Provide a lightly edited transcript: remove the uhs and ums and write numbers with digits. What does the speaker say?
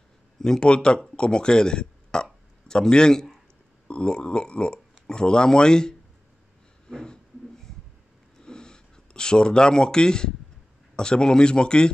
No importa cómo quede. También lo rodamos ahí. Soldamos aquí. Hacemos lo mismo aquí.